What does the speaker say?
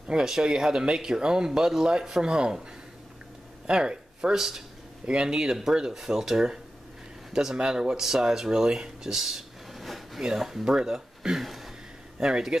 I'm going to show you how to make your own Bud Light from home. Alright, first you're going to need a Brita filter. Doesn't matter what size really, just, you know, Brita. Alright, to get